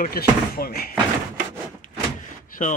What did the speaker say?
This one for me. So.